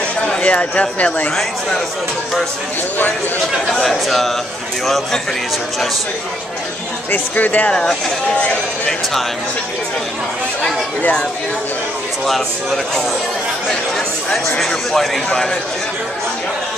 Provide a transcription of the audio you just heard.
Yeah, definitely. Brian's not a social person. He's quiet. That the oil companies are just... They screwed that up. Big time. Yeah. It's a lot of political finger pointing, but.